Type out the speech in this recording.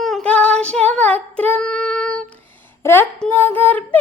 కాశవక్త్రం రత్నగర్భ.